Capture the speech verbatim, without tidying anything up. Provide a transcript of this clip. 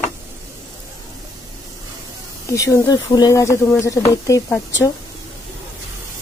কি সুন্দর ফুলে গেছে, তোমরা সেটা দেখতেই পাচ্ছ।